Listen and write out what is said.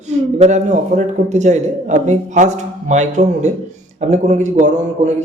এবারে আপনি অপারেট করতে চাইলে আপনি ফার্স্ট মাইক্রো মোডে আপনি কোনো কিছু গরম, কোনো কিছু।